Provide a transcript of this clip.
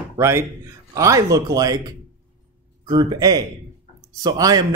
right? I look like group A. So I am